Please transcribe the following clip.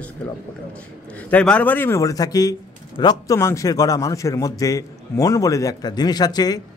Scale of potency. তাই বারবারই আমি বলে থাকি, রক্ত মাংসের গড়া মানুষের মধ্যে মন বলে যে একটা জিনিস আছে।